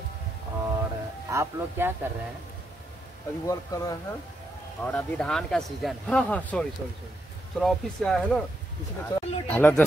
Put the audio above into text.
और आप लोग क्या कर रहे हैं? अभी वर्क कर रहे हैं। और अभी धान का सीजन है। हाँ हाँ, sorry sorry sorry, थोड़ा ऑफिस से आया है ना, इसलिए। हेलो।